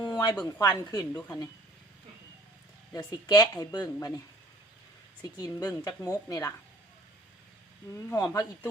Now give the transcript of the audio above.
วยๆ เบิ่งควันขึ้นดูค่ะนี่ เดี๋ยวสิแกะให้เบิ่งบัดนี้ สิกินเบิ่งจักหมกนี่ล่ะ หอมผักอีตู่